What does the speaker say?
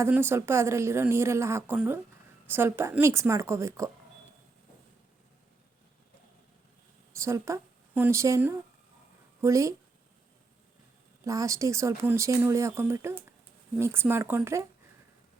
ಅದನ್ನು ಸ್ವಲ್ಪ ಅದರಲ್ಲಿರೋ ನೀರೆಲ್ಲ ಹಾಕ್ಕೊಂಡು ಸ್ವಲ್ಪ ಮಿಕ್ಸ್ ಮಾಡ್ಕೋಬೇಕು. ಸ್ವಲ್ಪ ಹುಣಸೆಹಣ್ಣು ಹುಳಿ, ಲಾಸ್ಟಿಗೆ ಸ್ವಲ್ಪ ಹುಣಸೆಹಣ್ಣು ಹುಳಿ ಹಾಕ್ಕೊಂಬಿಟ್ಟು ಮಿಕ್ಸ್ ಮಾಡಿಕೊಂಡ್ರೆ.